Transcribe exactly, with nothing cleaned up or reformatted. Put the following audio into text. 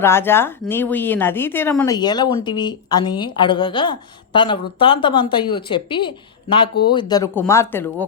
రాజా, నీవు ఈ నదీ తీరమున ఎలా ఉంటివి అని అడుగగా తన వృత్తాంతమంతయు చెప్పి, నాకు ఇద్దరు కుమార్తెలు.